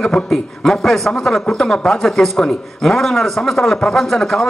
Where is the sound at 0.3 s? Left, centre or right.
Centre.